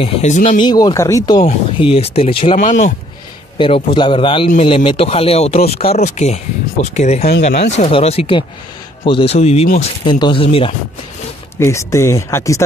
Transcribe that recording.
Es de un amigo el carrito y le eché la mano, pero pues la verdad me le meto jale a otros carros que pues que dejan ganancias. Ahora sí que pues de eso vivimos. Entonces mira, aquí está.